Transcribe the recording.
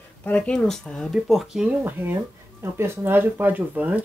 Para quem não sabe, Porquinho Ham é um personagem coadjuvante.